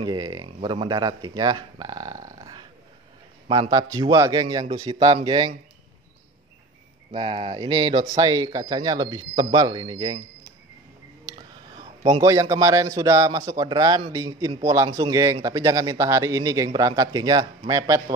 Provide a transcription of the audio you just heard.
Geng, baru mendarat, geng ya. Nah, mantap jiwa, geng, yang dus hitam, geng. Nah, ini Dotsai kacanya lebih tebal ini, geng. Monggo yang kemarin sudah masuk orderan di info langsung, geng. Tapi jangan minta hari ini, geng, berangkat, geng ya. Mepet.